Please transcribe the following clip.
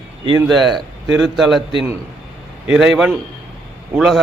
இந்த திருத்தலத்தின் இறைவன் உலக.